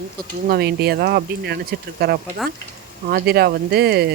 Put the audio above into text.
தூங்க வேண்டியதா அப்படின்னு நினச்சிட்டு இருக்கிறப்ப தான் ஆதிரா வந்து.